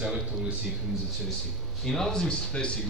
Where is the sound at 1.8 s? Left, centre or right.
Centre.